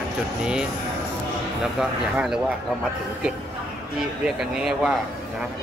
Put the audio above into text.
จุดนี้ แล้วก็เนี่ยเลยว่าเรามาถึงจุดที่เรียกกันง่ายๆว่านะ